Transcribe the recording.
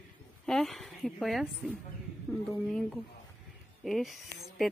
É, e foi assim. Um domingo espetacular.